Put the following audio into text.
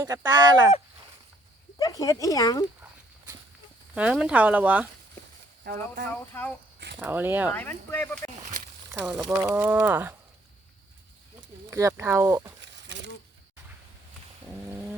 กระตาล่ะ จักเฮ็ดอีหยัง ฮะมันเท่าแล้วบ่ เท่า เท่าเท่า เท่าแล้ว หมายมันเปื่อยบ่เป็น เท่าแล้วบ่เกือบเท่า